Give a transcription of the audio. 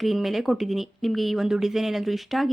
Screen ಮೇಲೆ ಕೊಟ್ಟಿದ್ದೀನಿ. ನಿಮಗೆ ಈ ಒಂದು ಡಿಸೈನ್ ಏನಾದರೂ ಇಷ್ಟ.